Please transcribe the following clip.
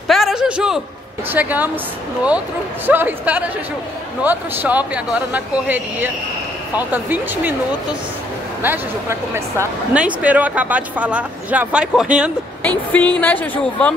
Pera, Juju! Chegamos no outro shopping, espera, Juju, no outro shopping agora na correria. Falta 20 minutos, né, Juju, pra começar. Nem esperou acabar de falar, já vai correndo. Enfim, né, Juju, vamos.